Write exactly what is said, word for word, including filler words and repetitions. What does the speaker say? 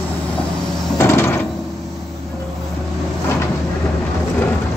(no speech)